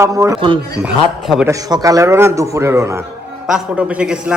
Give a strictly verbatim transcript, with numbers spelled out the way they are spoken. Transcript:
এখন ভাত খাবো, এটা সকালেরও না দুপুরেরও না। পাসপোর্ট অফিসে গেছিলাম।